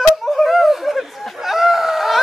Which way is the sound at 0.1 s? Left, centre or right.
Centre.